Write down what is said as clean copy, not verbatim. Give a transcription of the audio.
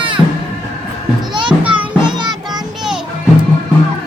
कांदे.